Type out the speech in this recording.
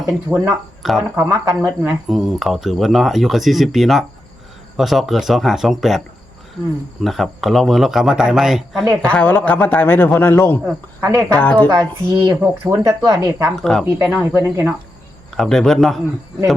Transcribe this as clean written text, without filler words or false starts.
เป็นศูนย์เนาะ ครับ มันเข้ามากันหมดไหม เขาถือว่าเนาะ อายุก็ 40 ปีเนาะ พ.ศ. เกิด 2528 นะครับ ก็ลองเบิ่ง เรากลับมาตายใหม่ คันเลข คล้ายๆ ว่าเรากลับมาตายใหม่เด้อ เพราะนั้นลง เออ คันเลขสามตัวก็ 460 จักตัว เลขสามตัว ครับ ตีไปเนาะ ให้เพิ่นจังซี่เนาะ ครับ ได้เบิดเนาะ ได้